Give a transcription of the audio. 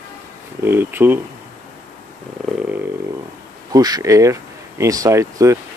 To push air inside the